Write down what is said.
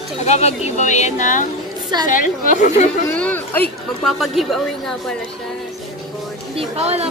Magpapag-giveaway yan ng cellphone. Ay, magpapag-giveaway nga pala siya. Cellphone. Hindi pa, wala.